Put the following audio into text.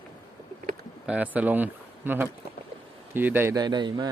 ปลาสลงนะครับ ที่ได้มา